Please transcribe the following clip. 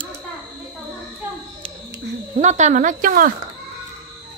Nó ta mà nó trong à.